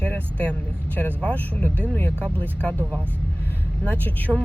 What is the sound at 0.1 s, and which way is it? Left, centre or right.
Speech, left.